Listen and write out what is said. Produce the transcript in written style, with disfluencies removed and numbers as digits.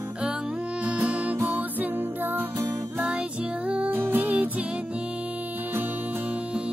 Eng bu zing da lai jing i jini.